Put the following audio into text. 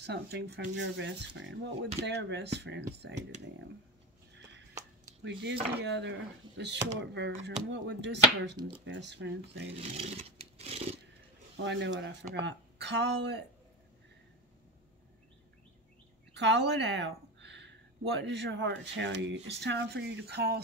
Something from your best friend. What would their best friend say to them? We did the short version. What would this person's best friend say to them? Oh, I know what I forgot. Call it out. What does your heart tell you? It's time for you to call